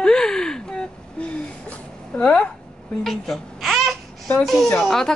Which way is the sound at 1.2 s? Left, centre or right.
Left.